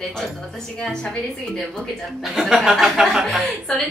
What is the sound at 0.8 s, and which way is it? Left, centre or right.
A woman's voice, centre.